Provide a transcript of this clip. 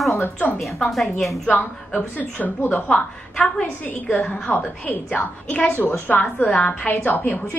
容的重点放在眼妆，而不是唇部的话，它会是一个很好的配角。一开始我刷色啊，拍照片回去。